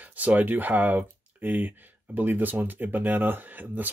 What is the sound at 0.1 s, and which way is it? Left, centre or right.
Speech, right.